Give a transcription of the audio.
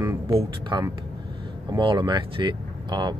Water pump, and while I'm at it, I